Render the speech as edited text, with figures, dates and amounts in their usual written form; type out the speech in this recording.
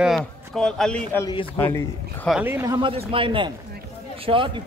Yeah. Call Ali. Ali is good. Ali. Ali Muhammad is my name. Short.